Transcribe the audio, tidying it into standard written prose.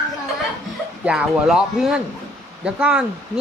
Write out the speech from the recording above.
อย่าหัวเราะเพื่อน เดี๋ยวก่อน